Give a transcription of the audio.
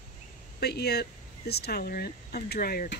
but yet is tolerant of drier.